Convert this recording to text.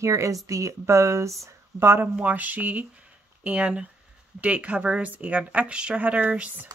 Here is the Bows bottom washi and date covers and extra headers.